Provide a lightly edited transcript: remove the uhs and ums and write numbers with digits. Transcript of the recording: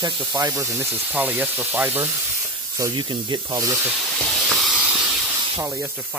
Check the fibers, and this is polyester fiber, so you can get polyester.